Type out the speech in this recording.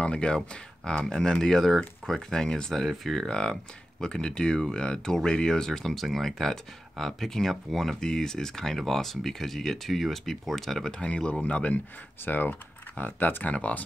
On the go. And then the other quick thing is that if you're looking to do dual radios or something like that, picking up one of these is kind of awesome because you get two USB ports out of a tiny little nubbin. So that's kind of awesome.